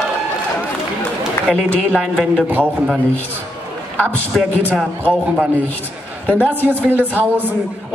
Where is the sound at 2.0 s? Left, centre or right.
Centre.